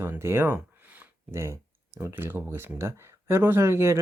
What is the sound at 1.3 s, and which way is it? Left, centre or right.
Speech, right.